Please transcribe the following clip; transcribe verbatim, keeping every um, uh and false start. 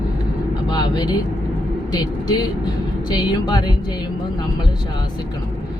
അപ്പോൾ അവർ തെറ്റ് ചെയ്യും പറയും ചെയ്യുമ്പോൾ നമ്മൾ ശാസിക്കണം.